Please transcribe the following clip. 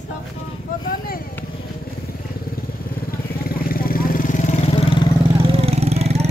Fotone.